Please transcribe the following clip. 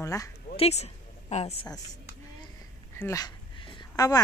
होला। ठिक छ, हस् हस्। ल अब।